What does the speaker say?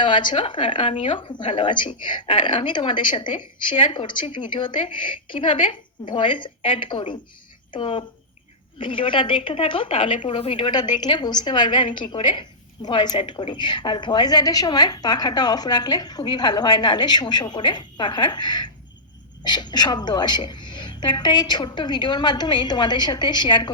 আছো, আর আমিও খুব ভালো আছি। আর আমি তোমাদের সাথে শেয়ার করছি ভিডিওতে কিভাবে ভয়েস অ্যাড করি। তো ভিডিওটা দেখতে থাকো, তাহলে পুরো ভিডিওটা দেখলে বুঝতে পারবে আমি কি করে ভয়েস অ্যাড করি। আর ভয়েস অ্যাডের সময় পাখাটা অফ রাখলে খুবই ভালো হয়, নাহলে শোঁ শোঁ করে পাখার শব্দ আসে। তো একটা এই ছোট্ট ভিডিওর মাধ্যমেই তোমাদের সাথে শেয়ার।